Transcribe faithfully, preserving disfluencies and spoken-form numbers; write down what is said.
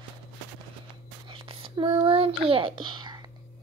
Let's move on here again.